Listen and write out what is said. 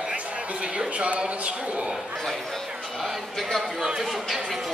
Visit your child at school. And pick up your official entry.